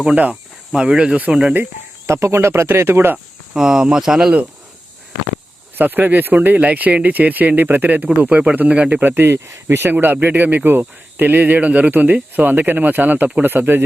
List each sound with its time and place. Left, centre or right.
0.7 s speech: centre
2.0 s speech: right
3.5 s speech: centre
5.7 s speech: right